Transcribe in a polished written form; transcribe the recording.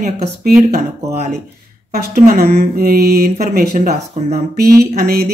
యొక్క స్పీడ్ కనుక్కోవాలి. ఫస్ట్ మనం ఈ ఇన్ఫర్మేషన్ రాసుకుందాం. పి అనేది